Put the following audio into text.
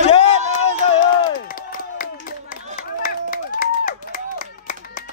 Chết ơi giời ơi.